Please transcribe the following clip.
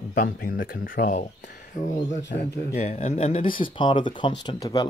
bumping the control. Oh, that's fantastic. Yeah, and this is part of the constant development.